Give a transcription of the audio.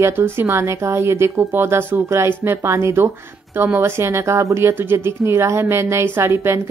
तुलसी माँ ने कहा, ये देखो पौधा सूख रहा है, इसमें पानी दो। तो अमावस्या ने कहा, बुढ़िया तुझे दिख नहीं रहा है, मैं नई साड़ी पहन।